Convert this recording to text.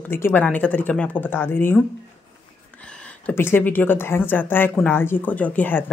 देखिए बनाने का तरीका मैं आपको बता दे रही हूँ। तो पिछले वीडियो का thanks जाता है कुणाल जी को, जो कि हैदराबाद।